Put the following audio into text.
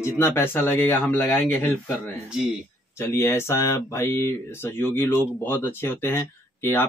जितना पैसा लगेगा हम लगाएंगे, हेल्प कर रहे हैं जी। चलिए, ऐसा भाई सहयोगी लोग बहुत अच्छे होते हैं कि आप।